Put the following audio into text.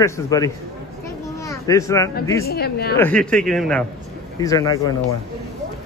Christmas, buddy. Taking him. This not these. I'm taking him now. You're taking him now. These are not going nowhere.